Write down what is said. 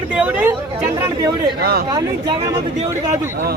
దేవుడే, చంద్రాన్ని దేవుడే, కానీ జగన్మాత దేవుడు కాదు.